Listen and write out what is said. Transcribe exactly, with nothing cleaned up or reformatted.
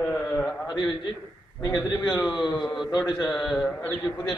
அறிவிச்சு நீங்கள் திரும்பி ஒரு நோட்டீஸை அடித்து புதிய.